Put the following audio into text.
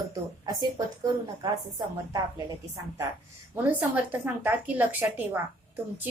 करतो, असे पत्करू नका असं समर्थ आपल्याला ते सांगतात. म्हणून समर्थ सांगतात की लक्षात ठेवा, तुमची.